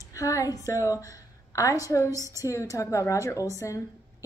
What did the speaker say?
Hi, so I chose to talk about Roger Olson.